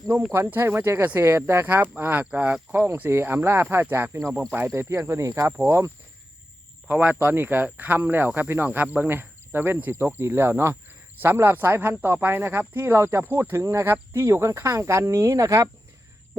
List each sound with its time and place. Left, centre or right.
0.3 s speech: right
2.3 s speech: centre
3.1 s speech: right
7.0 s speech: right